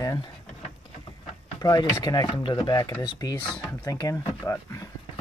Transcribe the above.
In. Probably just connect them to the back of this piece, I'm thinking, but.